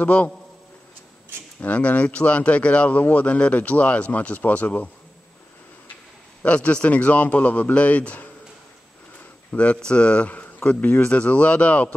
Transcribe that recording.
And I'm going to try and take it out of the water and let it dry as much as possible. That's just an example of a blade that could be used as a ladder.